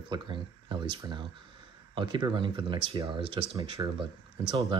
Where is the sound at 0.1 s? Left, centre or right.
Centre.